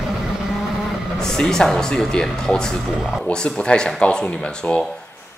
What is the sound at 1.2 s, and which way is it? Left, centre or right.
Speech, centre.